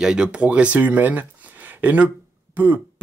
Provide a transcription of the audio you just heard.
De progresser humaine et ne peut